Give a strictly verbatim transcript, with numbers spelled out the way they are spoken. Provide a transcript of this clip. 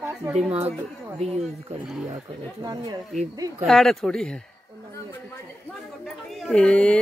दिमाग भी यूज कर लिया करो थोड़ा। ये कर- ऐड थोड़ी है। ए।